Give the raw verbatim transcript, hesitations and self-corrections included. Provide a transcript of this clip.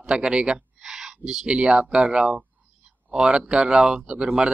करेगा जिसके लिए आप कर रहा हो। औरत कर रहा हो तो फिर मर्द।